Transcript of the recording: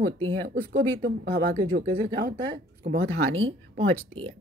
होती हैं, उसको भी तुम हवा के झोंके से क्या होता है, उसको बहुत हानि पहुंचती है।